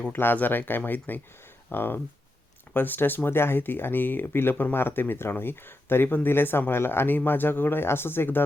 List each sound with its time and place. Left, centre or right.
0.0 s speech: left